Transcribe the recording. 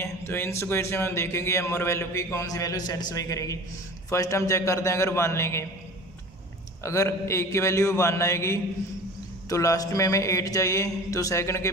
तो in square से हम देखेंगे एम और वैल्यू की कौन सी वैल्यू सेटिस्फाई करेगी। फर्स्ट हम चेक करते हैं, अगर 1 लेंगे, अगर ए की वैल्यू 1 आएगी तो लास्ट में हमें 8 चाहिए, तो सेकंड के।